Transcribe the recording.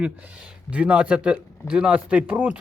12 прут.